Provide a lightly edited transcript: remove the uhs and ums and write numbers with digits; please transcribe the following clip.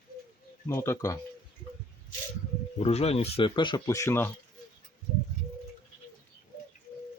Ну, така. Врожайність — це перша площина.